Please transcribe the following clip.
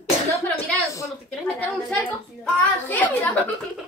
No, pero mira, cuando te quieres meter en un cerco. Ah, sí, mira.